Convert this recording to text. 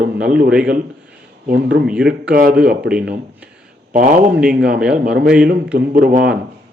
நல்லுரைகள் ஒன்றும் இருக்காது அப்படின்னும், பாவம் நீங்காமையால் மறுமையிலும் துன்புறுவான்.